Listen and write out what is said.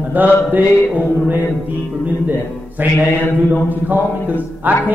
Another day older and deeper in debt. St. Andrew, don't you call me, 'cause I can't.